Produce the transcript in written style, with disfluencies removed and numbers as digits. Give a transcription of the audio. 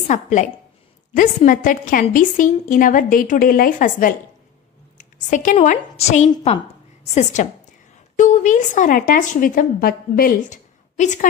Supply. This method can be seen in our day-to-day life as well. Second one, chain pump system. Two wheels are attached with a belt which